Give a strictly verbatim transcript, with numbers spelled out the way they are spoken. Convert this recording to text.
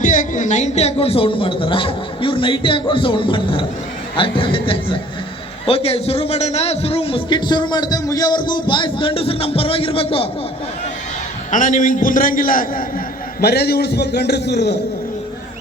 Ninety ಹಾಕೊಂಡು sound ಮಾಡ್ತಾರ, ಇವ್ರು ನೈಂಟಿ ಹಾಕೊಂಡು ಸೌಂಡ್ ಮಾಡ್ತಾರ, ಅಷ್ಟೇ ವ್ಯತ್ಯಾಸ. ಓಕೆ, ಶುರು ಮಾಡೋಣ. ಶುರು ಸ್ಕಿಟ್ ಶುರು ಮಾಡ್ತೇವೆ. ಮುಗಿಯೋವರೆಗೂ ಬಾಯ್ಸ್ ಗಂಡಸ್ರು ನಮ್ಮ ಪರವಾಗಿರ್ಬೇಕು. ಅಣ್ಣ, ನೀವು ಹಿಂಗೆ ಕುಂದ್ರಂಗಿಲ್ಲ, ಮರ್ಯಾದೆ ಉಳಿಸ್ಬೇಕು ಗಂಡಸ್ರದು.